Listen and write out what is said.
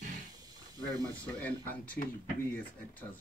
Very much so. And until we as actors